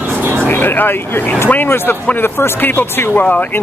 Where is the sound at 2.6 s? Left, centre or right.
Left.